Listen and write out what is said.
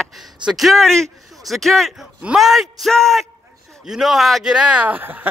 Security, security, mic check. You know how I get down.